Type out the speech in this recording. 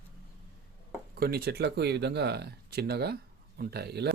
కొన్ని చెట్లకు ఈ విధంగా చిన్నగా ఉంటాయి. ఇలా.